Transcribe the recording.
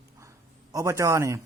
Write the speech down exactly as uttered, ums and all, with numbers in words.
อบจนี่